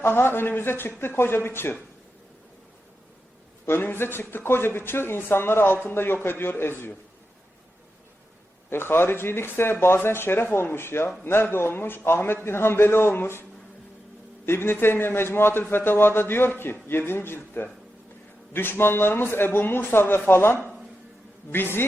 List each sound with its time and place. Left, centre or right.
0.0 s speech: left
3.7 s speech: left
8.7 s speech: left
14.4 s speech: left